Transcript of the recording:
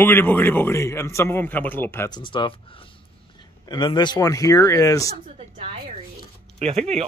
Boogity, boogity, boogity. And some of them come with little pets and stuff. And then this one here is... Comes with a diary. Yeah, I think they